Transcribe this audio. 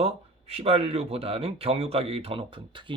휘발유보다는 경유 가격이 더 높은, 특히.